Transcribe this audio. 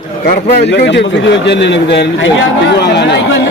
കറുപ്പ. ചോദിച്ചാൽ.